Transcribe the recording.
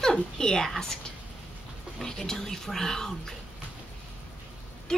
Them? He asked. Piccadilly frowned.